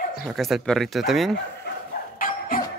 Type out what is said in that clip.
Acá está el perrito también.